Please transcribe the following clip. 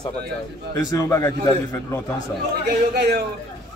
E se yon bagay ki ta dwe fèt lontan sa.